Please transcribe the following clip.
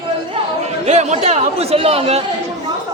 ஏ மொட்டை அப்பு சொல்லுவாங்க.